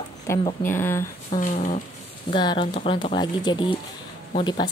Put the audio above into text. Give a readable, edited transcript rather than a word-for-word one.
Temboknya nggak rontok-rontok lagi, jadi mau dipasang.